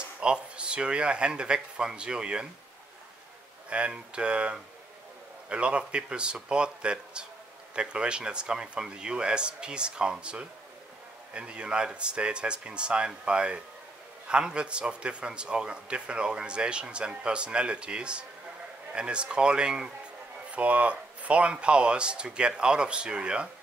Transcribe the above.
Off Syria, Hände weg von Syrien. And a lot of people support that declaration that's coming from the US Peace Council in the United States, has been signed by hundreds of different organizations and personalities, and is calling for foreign powers to get out of Syria.